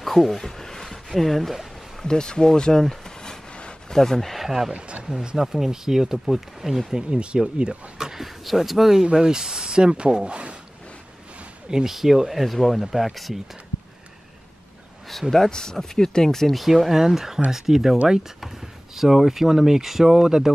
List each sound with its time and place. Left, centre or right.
0.0 s a sound: centre
2.0 s speech: centre
4.4 s speech: centre
4.7 s a sound: right
5.4 s speech: centre
8.0 s a sound: centre
8.5 s speech: centre
9.0 s speech: centre
11.7 s speech: centre
15.3 s speech: centre
16.6 s speech: centre
18.9 s speech: centre